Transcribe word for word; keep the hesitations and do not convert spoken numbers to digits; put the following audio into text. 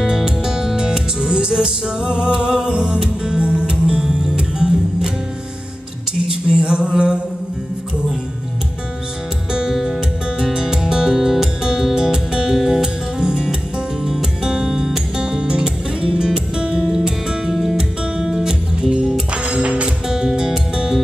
So is there someone to teach me how love goes?